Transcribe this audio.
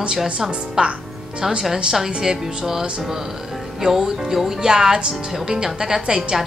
喜欢上 SPA，常常喜欢上一些，比如说什么油压止臀。我跟你讲，大家在家。